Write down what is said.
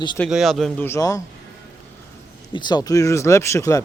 Kiedyś tego jadłem dużo. I co, tu już jest lepszy chleb.